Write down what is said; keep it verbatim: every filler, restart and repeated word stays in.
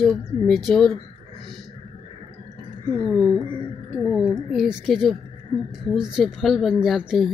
जो मेच्योर वो इसके जो फूल से फल बन जाते हैं।